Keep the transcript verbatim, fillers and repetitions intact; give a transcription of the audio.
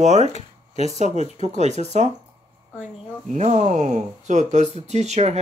Work? 됐어? 그 효과가 있었어? 아니요. No. So does the teacher